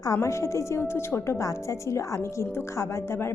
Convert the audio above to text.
আমার সাথে যেহেতু ছোট বাচ্চা ছিল, আমি কিন্তু খাবার দাবার।